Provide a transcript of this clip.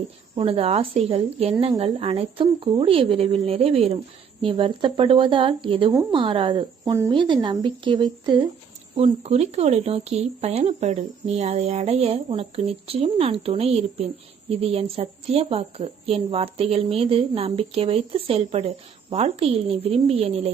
உனது ஆசைகள், எண்ணங்கள் அனைத்தும் கூடிய விரைவில் நிறைவேறும். நீ வருத்தப்படுவதால் எதுவும் மாறாது. உன் மீது நம்பிக்கை வைத்து உன் குறிக்கோளை நோக்கி பயணப்படு. நீ அதை அடைய உனக்கு நிச்சயம் நான் துணை இருப்பேன். இது என் சத்திய வாக்கு. என் வார்த்தைகள் மீது நம்பிக்கை வைத்து செயல்படு. வாழ்க்கையில் நீ விரும்பிய நிலை.